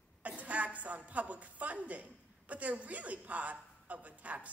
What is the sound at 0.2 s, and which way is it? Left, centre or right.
A woman's voice, right.